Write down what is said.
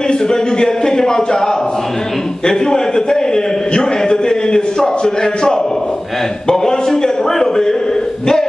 Peace is when you kick him out your house. If you entertain him, you're entertaining destruction and trouble. Amen. But once you get rid of him, then